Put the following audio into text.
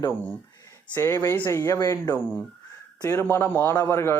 சேவை செய்ய வேண்டும். திருமணமானவர்கள்.